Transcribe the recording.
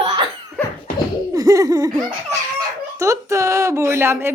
Tuttu Buğlem.